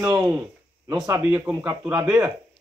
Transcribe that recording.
Não sabia como capturar abelha.